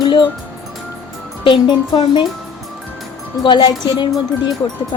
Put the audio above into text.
এগুলো পেন্ডেন্ট ফর্মে গলায় চেনের মধ্যে দিয়ে পরতে।